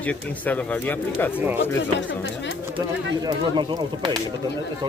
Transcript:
Ludzie instalowali aplikację śledzącą, nie? To ja akurat mam tą autopay, bo ten.